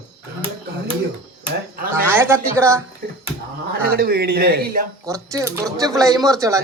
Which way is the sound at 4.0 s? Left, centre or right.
Right.